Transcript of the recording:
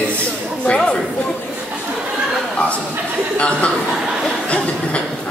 Is grapefruit. Awesome.